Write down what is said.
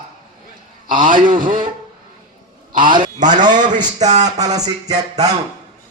ఆయు మనోభిష్ట ఫలసిద్ధ్యర్థం.